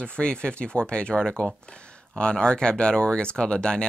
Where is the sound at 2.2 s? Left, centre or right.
Left.